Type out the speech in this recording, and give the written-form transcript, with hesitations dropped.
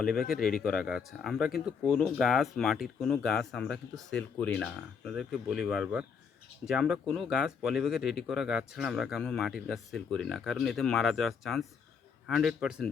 পলিব্যাগে ready করা গাছ। আমরা কিন্তু কোনো গাছ, মাটির কোনো গাছ আমরা কিন্তু সেল করি না। আপনাদেরকে বলি বারবার যে আমরা কোনো গাছ পলিব্যাগে রেডি করা গাছ ছাড়া আমরা কোনো মাটির গাছ সেল করি না, কারণ এতে মারা যাওয়ার চান্স 100%